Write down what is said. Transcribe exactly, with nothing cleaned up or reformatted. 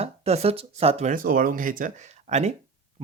तसंच सात वेळेस ओवाळून घ्यायचं आणि.